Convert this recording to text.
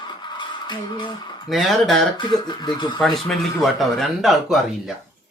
അയ്യോ. നേരെ ഡയറക്റ്റ് പണിഷ്മെന്റിലേക്ക് പോട്ടോ. രണ്ടാൾക്കും അറിയില്ല.